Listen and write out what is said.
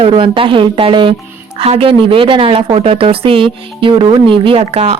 ಅವರು ಅಂತ ಹೇಳ್ತಾಳೆ. ಹಾಗೆ ನಿವೇದನಾಳ ಫೋಟೋ ತೋರಿಸಿ, ಇವರು ನಿವಿ ಅಕ್ಕ.